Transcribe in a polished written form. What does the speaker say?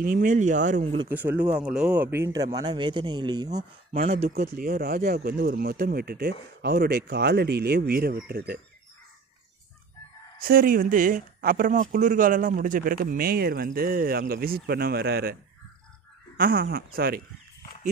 இனிமேல் யார் உங்களுக்கு சொல்லுவாங்களோ அப்படின்ற மனவேதனையிலையும் மன துக்கத்துலேயும் ராஜாவுக்கு வந்து ஒரு மொத்தம் விட்டுட்டு அவருடைய காலடியிலே உயிரை விட்டுருது. சரி வந்து அப்புறமா குளிர்காலம்லாம் முடிஞ்ச பிறகு மேயர் வந்து அங்கே விசிட் பண்ண வராரு. ஆஹா சாரி.